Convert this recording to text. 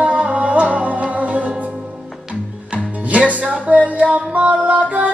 Y esa bella Málaga.